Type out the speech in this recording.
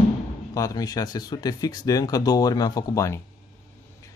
4600, fix de încă două ori mi-am făcut banii.